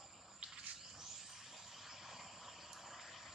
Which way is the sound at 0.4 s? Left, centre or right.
Right.